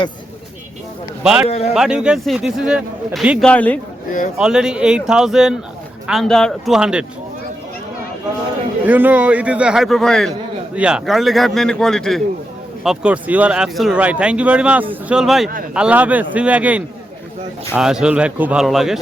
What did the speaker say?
But you can see this is a big garlic. Yes. Already 8,000 under 200. You know, it is a high profile. Yeah. Garlic have many quality. Of course, you are absolutely right. Thank you very much, Sohel ভাই। আল্লাহ হাফেজ, see you again. Sohel ভাই খুব ভালো লাগে।